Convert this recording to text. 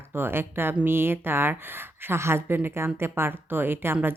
একটা মেয়ে তার হাজব্যান্ডকে আনতে পারতো, এটা আমরা।